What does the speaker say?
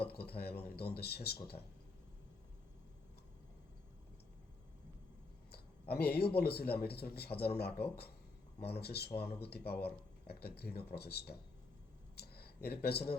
কোথায় এবং এই দ্বন্দ্বের শেষ কোথায়? আমি এইও বলেছিলাম এটা ছিল একটা সাজানো নাটক, মানুষের সহানুভূতি পাওয়ার একটা ঘৃণ্য প্রচেষ্টা। এর পেছনে।